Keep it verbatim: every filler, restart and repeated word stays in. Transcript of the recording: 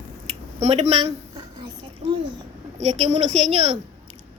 Umur demang. Ah, sakit mulut. Sakit mulut sianyo.